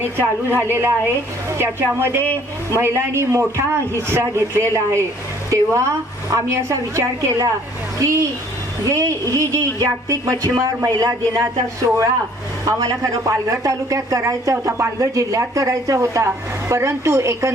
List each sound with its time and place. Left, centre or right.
0.0 s a woman's voice: right
11.3 s speech: right
12.6 s speech: right
14.5 s speech: right